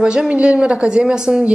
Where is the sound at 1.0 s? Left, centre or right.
Centre.